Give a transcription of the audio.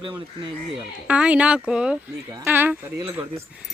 ఏమైనా ఇస్తున్నాయి ఇయ్యి వాళ్ళకి. నాకు. నీకా? సరే, వీళ్ళకి కూడా తీసుకో.